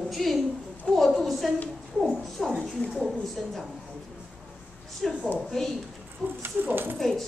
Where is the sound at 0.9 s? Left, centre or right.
Centre.